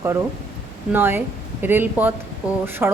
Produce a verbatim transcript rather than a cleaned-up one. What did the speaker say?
করো। নয়, রেলপথ ও সড়ক।